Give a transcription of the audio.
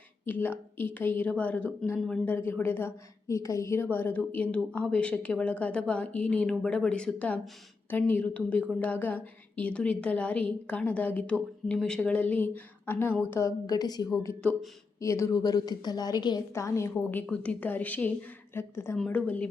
ಇಲ್ಲ, ಈ ಕೈ ಇರಬಾರದು, ನನ್ ವಂಡರ್ಗೆ ಹೊಡೆದ ಈ ಕೈ ಇರಬಾರದು ಎಂದು ಆವೇಶಕ್ಕೆ ಒಳಗಾದವ ಏನೇನೋ ಬಡಬಡಿಸುತ್ತಾ ಕಣ್ಣೀರು ತುಂಬಿಕೊಂಡಾಗ ಎದುರಿದ್ದ ಲಾರಿ ಕಾಣದಾಗಿತ್ತು. ನಿಮಿಷಗಳಲ್ಲಿ ಅನಾಹುತ ಘಟಿಸಿಹೋಗಿತ್ತು. ಎದುರು ಬರುತ್ತಿದ್ದ ಲಾರಿಗೆ ತಾನೇ ಹೋಗಿ ಗುದ್ದಿದ್ದ ರಿಷಿ ರಕ್ತದ ಮಡುವಲ್ಲಿ.